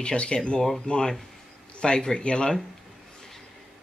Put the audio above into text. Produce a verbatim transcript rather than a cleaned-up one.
Just get more of my favourite yellow.